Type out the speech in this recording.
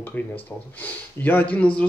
Украине остался. Я один из.